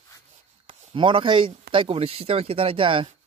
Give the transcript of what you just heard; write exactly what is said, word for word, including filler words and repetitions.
Mono khai tai kubuni system kita nai ta.